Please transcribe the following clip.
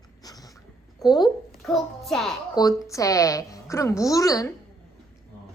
고? 고체. 고체. 그럼 물은?